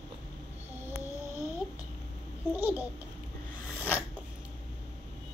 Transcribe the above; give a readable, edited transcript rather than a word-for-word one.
And eat it.